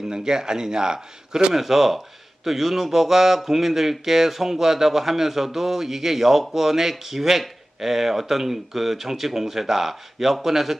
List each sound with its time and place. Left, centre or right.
0.1 s a man's voice: right
1.5 s speech: centre